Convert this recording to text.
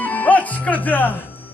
От шкода!